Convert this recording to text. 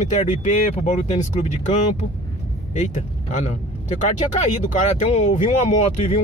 Cemitério do IP, pro Bauru Tênis Clube de Campo. Eita, ah não. O cara tinha caído, o cara até vi uma moto e vi um.